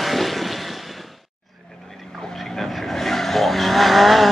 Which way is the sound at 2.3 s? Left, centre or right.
Centre.